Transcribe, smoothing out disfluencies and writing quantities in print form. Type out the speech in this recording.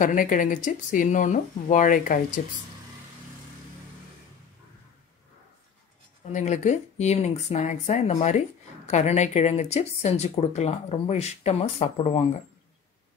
கருணைக்கிழங்கு chips, இன்னொன்று வாழைக்காய் chips. குழந்தைங்களுக்கு ஈவினிங் ஸ்நாக்ஸாக இந்த மாதிரி கருணைக்கிழங்கு சிப்ஸ் செஞ்சு கொடுக்கலாம். ரொம்ப இஷ்டமாக சாப்பிடுவாங்க.